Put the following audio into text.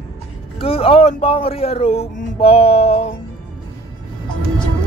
គឺអូនបងរារូបបង។